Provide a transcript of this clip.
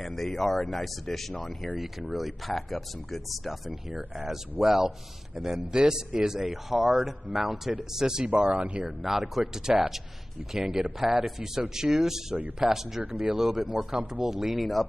And they are a nice addition on here. You can really pack up some good stuff in here as well. And then this is a hard mounted sissy bar on here, not a quick detach. You can get a pad if you so choose, so your passenger can be a little bit more comfortable leaning up.